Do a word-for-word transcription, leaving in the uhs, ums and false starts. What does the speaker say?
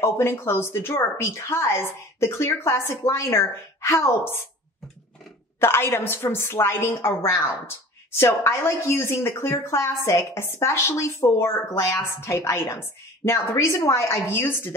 Open and close the drawer because the Clear Classic liner helps the items from sliding around. So I like using the Clear Classic, especially for glass type items. Now, the reason why I've used